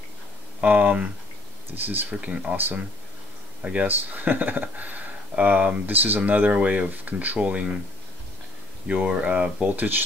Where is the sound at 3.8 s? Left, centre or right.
Right.